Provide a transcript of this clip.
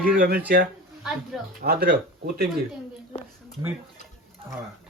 हिरव्या मिरच्या, अद्रक, अद्रक, कोथिंबीर, कोथिंबीर, लसूण. मीठ. हा.